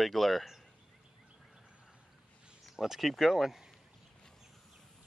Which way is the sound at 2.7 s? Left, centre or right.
Centre.